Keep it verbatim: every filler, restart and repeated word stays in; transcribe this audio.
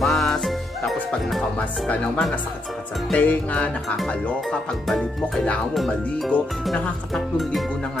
Mask. Tapos pag nakamask ka naman, nasakit-sakit sa tenga, nakakaloka. Pagbalik mo, kailangan mo maligo. Nakakatatlong ligo na nga.